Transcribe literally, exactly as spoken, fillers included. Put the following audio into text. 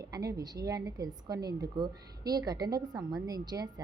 అనే విషయాన్ని తెలుసుకునేందుకు ఈ ఘటనకు సంబంధించిన.